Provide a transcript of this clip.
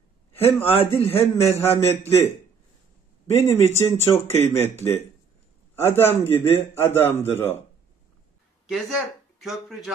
Hem adil hem merhametli. Benim için çok kıymetli. Adam gibi adamdır o. Gezer köprü.